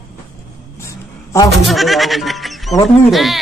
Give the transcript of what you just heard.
আর কইস না ভাই, আর কইস না। বাবা, তুমি কিতা?